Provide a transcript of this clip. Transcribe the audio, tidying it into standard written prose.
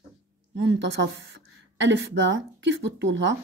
منتصف ألف باء كيف بتطولها؟